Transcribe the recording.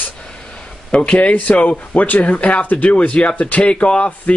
Okay, so what you have to do is you have to take off